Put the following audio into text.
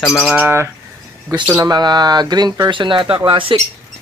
Sa mga gusto ng mga green personata classic.